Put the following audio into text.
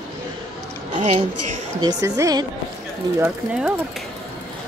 And this is it. New York, New York.